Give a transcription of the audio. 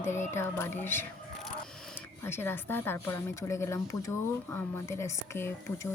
এটা বাড়ির পাশে রাস্তা। তারপর আমি চলে গেলাম পুজো। আমাদের আজকে পুজো।